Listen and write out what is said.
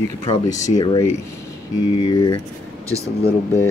You could probably see it right here, just a little bit.